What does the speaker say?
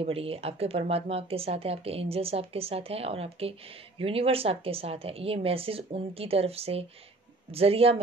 बढ़िए। आपके परमात्मा आपके साथ है, आपके एंजल्स आपके साथ हैं और आपके यूनिवर्स आपके साथ है। ये मैसेज उनकी तरफ से जरिया।